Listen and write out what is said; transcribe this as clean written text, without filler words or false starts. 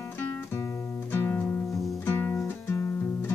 (no speech)